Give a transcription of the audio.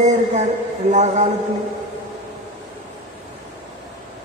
இருக்கார் எல்லா காலத்துலையும்.